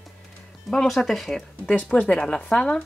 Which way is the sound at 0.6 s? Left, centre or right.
Centre.